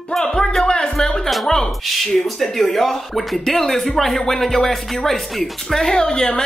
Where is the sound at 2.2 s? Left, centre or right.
Centre.